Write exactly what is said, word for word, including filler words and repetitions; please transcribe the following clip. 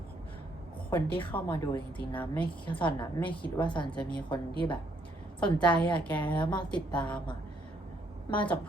คนที่เข้ามาดูจริงๆนะ ไม่ซอนนะไม่คิดว่าซอนจะมีคนที่แบบ สนใจอะแกแล้วมาติดตามอะ มาจาก